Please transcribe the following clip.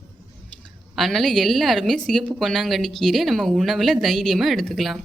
அதனால் எல்லாருமே சிகப்பு பொன்னாங்கண்ணி கீரையை நம்ம உணவில் தைரியமாக எடுத்துக்கலாம்.